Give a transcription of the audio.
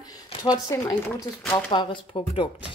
Trotzdem ein gutes, brauchbares Produkt.